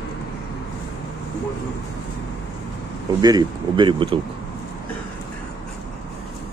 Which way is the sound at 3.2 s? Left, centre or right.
Centre.